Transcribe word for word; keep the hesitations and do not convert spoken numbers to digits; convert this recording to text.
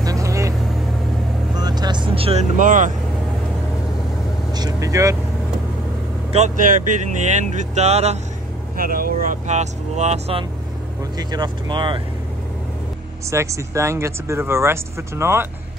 In here for the test and tune tomorrow. Should be good. Got there a bit in the end with data. Had an alright pass for the last one. We'll kick it off tomorrow. Sexy Thang gets a bit of a rest for tonight.